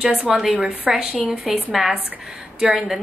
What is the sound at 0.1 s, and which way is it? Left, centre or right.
Speech, right.